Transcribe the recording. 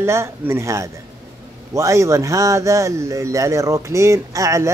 من هذا، وأيضا هذا اللي عليه الروكلين أعلى.